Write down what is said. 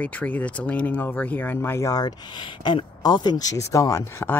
Tree that's leaning over here in my yard, and I'll think she's gone.